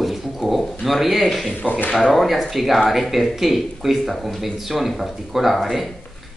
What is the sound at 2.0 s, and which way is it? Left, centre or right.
Speech, centre.